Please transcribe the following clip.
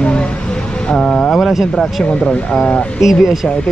Wala siyang traction control. ABS siya. Ito.